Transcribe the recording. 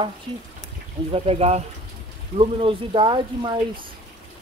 Onde vai pegar luminosidade, mas